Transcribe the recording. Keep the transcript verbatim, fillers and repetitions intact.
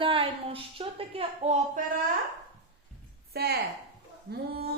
Згадаємо, що таке опера? Це музика.